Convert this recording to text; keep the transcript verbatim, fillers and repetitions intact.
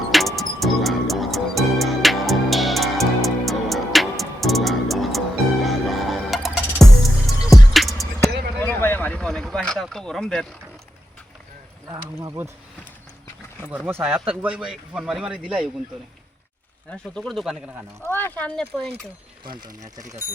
ভাই মারি ফোন একবার হিতা তো গরম দের মাবুদ গরম ছায়াত তাক ভাই ভাই ফোন মারি মারি দিলাই কোন তোরে। হ্যাঁ, শতকর দোকান কেন কেন? ও সামনে পয়েন্ট। পয়েন্ট। আচ্ছা, ঠিক আছে।